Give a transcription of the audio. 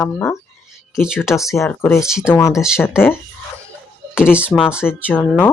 না, কিছুটা শেয়ার করেছি তোমাদের সাথে ক্রিসমাসের জন্য।